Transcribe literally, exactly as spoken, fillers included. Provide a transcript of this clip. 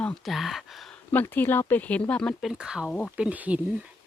น้องจ๋าบางทีเราไปเห็นว่ามันเป็นเขาเป็นหิน